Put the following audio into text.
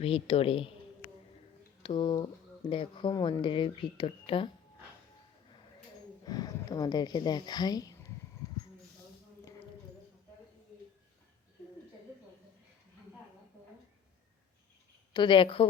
ভিতরে। তো দেখো মন্দিরের ভিতরটা তোমাদেরকে দেখাই। তো দেখো।